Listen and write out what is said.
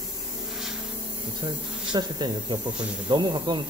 칠하실 때는 이렇게 옆으로 돌리고, 너무 가까우면.